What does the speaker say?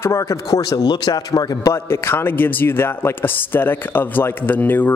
Aftermarket, of course, it looks aftermarket, but it kind of gives you that like aesthetic of like the newer